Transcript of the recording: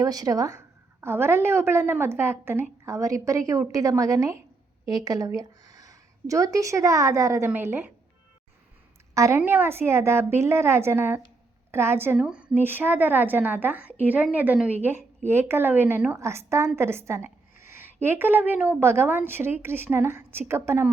ದೇವಶ್ರವ ಅವರಲ್ಲೇ ಒಬ್ಬಳನ್ನು ಮದುವೆ ಆಗ್ತಾನೆ. ಅವರಿಬ್ಬರಿಗೆ ಹುಟ್ಟಿದ ಮಗನೇ ಏಕಲವ್ಯ. ಜ್ಯೋತಿಷ್ಯದ ಆಧಾರದ ಮೇಲೆ ಅರಣ್ಯವಾಸಿಯಾದ ಬಿಲ್ಲರಾಜನು ನಿಷಾದ ರಾಜನಾದ ಹಿರಣ್ಯಧನುವಿಗೆ ಏಕಲವ್ಯನನ್ನು ಹಸ್ತಾಂತರಿಸ್ತಾನೆ. ಏಕಲವ್ಯನು ಭಗವಾನ್ ಶ್ರೀಕೃಷ್ಣನ ಚಿಕ್ಕಪ್ಪನ.